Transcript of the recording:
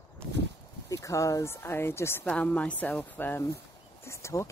Because I just found myself just talking.